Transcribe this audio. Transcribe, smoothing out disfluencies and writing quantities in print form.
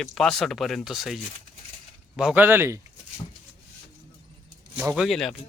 65पर्यंत size आहे. भाव काय झाले? भाव का गेले आपले?